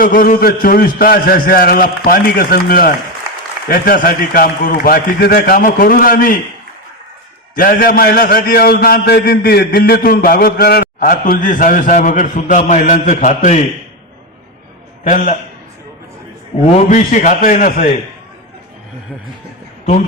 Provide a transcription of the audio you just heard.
करू तर 24 तास या शहराला पाणी कसं मिळेल याच्यासाठी काम करू. बाकीचे त्या कामं करूच आम्ही. ज्या ज्या महिलासाठी योजना आणता येतील ते दिल्लीतून भागवत कराड. अतुलजी सावे साहेबाकडे सुद्धा महिलांचं खातं आहे, त्यांना ओबीसी खातं आहे ना साहेब. तुम.